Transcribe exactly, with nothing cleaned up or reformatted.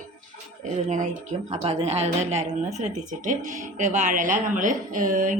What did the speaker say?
ഇതിങ്ങനെ ഇരിക്കും. അപ്പോൾ അത് അതെല്ലാവരും ഒന്ന് ശ്രദ്ധിച്ചിട്ട് വാഴയില നമ്മൾ.